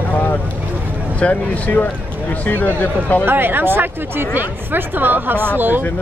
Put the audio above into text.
Sandy, you see the different colors? All right, I'm shocked with two things. First of all, how slow